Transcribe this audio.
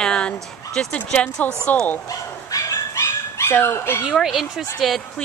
And just a gentle soul. So if you are interested, please.